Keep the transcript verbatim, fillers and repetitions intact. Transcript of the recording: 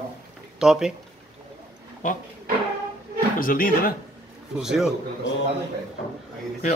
Top, hein? Ó. Coisa linda, né? Fuzil.